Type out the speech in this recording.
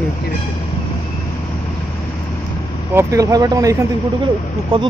Optical ফাইবারটা মানে এখান থেকে ফুটে গেলে কত?